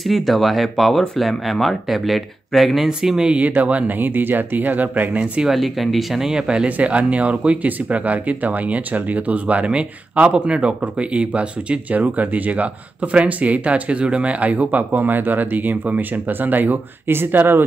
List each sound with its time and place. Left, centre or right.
0.0 s speech: centre
2.9 s speech: centre
3.3 s speech: right
5.2 s speech: right
5.5 s speech: centre; by 16.8 s right
17.1 s speech: right